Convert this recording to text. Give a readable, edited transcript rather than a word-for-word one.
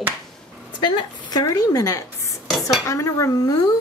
It's been 30 minutes, so I'm gonna remove